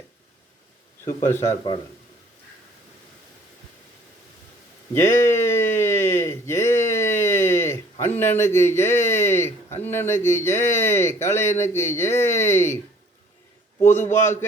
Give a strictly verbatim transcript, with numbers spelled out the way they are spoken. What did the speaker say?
Super star பாடல். J J அண்ணனுக்கு J, அண்ணனுக்கு ஜே, கலையனுக்கு ஜே. பொதுவாக.